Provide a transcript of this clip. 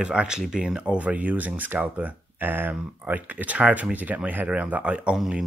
I've actually been overusing Skalpa. It's hard for me to get my head around that I only